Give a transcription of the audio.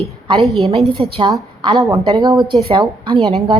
అరే ఏమైంది సత్య, అలా ఒంటరిగా వచ్చేసావు అని అనగానే.